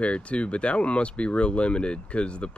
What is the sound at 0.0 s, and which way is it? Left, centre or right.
Speech, left.